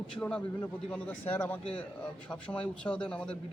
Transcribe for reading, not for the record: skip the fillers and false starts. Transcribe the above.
ছিল না, বিভিন্ন প্রতিবন্ধকতা। স্যার আমাকে সবসময় উৎসাহ দেন আমাদের।